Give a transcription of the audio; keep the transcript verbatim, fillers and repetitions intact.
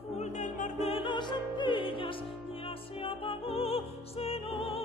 Azul del mar de las Antillas ya se apagó, se.